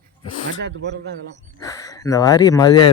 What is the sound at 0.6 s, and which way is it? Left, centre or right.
Speech, right.